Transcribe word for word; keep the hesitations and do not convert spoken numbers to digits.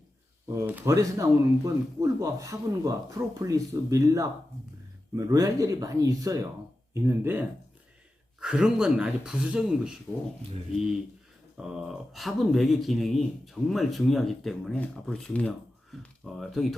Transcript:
어, 벌에서 나오는 건 꿀과 화분과 프로폴리스, 밀랍, 뭐 로얄젤이 많이 있어요. 있는데 그런 건 아주 부수적인 것이고 네. 이 어, 화분 매개 기능이 정말 중요하기 때문에 앞으로 중요성이 더.